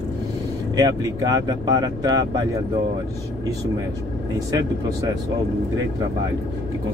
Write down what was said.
É aplicada para trabalhadores, isso mesmo. Em certo processo ou do direito de trabalho que